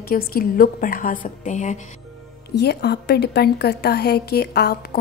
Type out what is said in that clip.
के उसकी लुक बढ़ा सकते हैं। ये आप पे डिपेंड करता है कि आप।